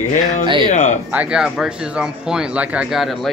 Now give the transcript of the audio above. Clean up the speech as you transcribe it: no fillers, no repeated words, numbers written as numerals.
Hell yeah. I got verses on point like I got a